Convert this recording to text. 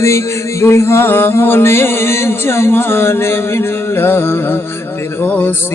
দুলহা হলেন জামালে মিল্লাতের।